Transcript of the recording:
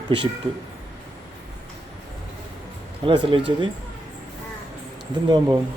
Ship നല്ല രസമല്ലേ ചേച്ചി? ഇതെന്താ സംഭവം?